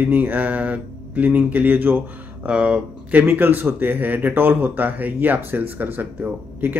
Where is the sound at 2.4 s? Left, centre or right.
Centre.